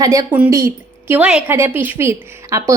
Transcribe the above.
एखाद्या कुंडीत किंवा एखाद्या पिशवीत आपण.